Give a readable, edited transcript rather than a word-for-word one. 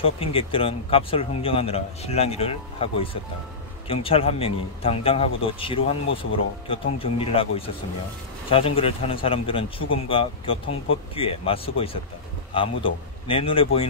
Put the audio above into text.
쇼핑객들은 값을 흥정하느라 실랑이를 하고 있었다. 경찰 한 명이 당당하고도 지루한 모습으로 교통정리를 하고 있었으며 자전거를 타는 사람들은 죽음과 교통법규에 맞서고 있었다. 아무도 내 눈에 보이는